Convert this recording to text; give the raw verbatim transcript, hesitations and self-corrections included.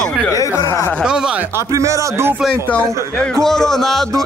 Eu e Coronado. Então vai, a primeira dupla então, Coronado.